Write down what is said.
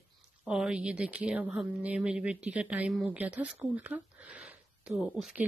और ये देखिए, अब हमने, मेरी बेटी का टाइम हो गया था स्कूल का, तो उसके।